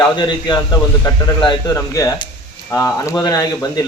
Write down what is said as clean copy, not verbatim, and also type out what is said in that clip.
ಯಾವುದೇ ರೀತಿಯಾದಂಥ ಒಂದು ಕಟ್ಟಡಗಳಾಯಿತು ನಮಗೆ ಅನುಮೋದನೆ ಆಗಿ ಬಂದಿಲ್ಲ.